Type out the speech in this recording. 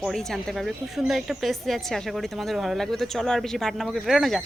পরেই জানতে পারবে। খুব সুন্দর একটা প্লেসে যাচ্ছি, আশা করি তোমাদের ভালো লাগবে। তো চলো আর বেশি ভাট না বকে বেরোনো যাক।